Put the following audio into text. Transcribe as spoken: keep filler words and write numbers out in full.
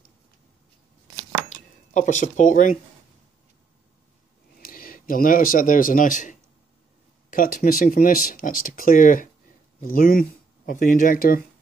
Upper support ring. You'll notice that there's a nice cut missing from this. That's to clear the loom of the injector.